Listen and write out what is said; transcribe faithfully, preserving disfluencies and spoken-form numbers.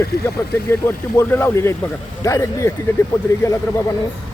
S टीच्या प्रत्येक गेटवरती board लावलेले आहेत बघा. डायरेक्ट बी एस टीच्या डेपोत जरी गेला तर बाबांनो.